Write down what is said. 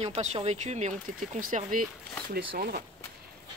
N'y ont pas survécu mais ont été conservés sous les cendres.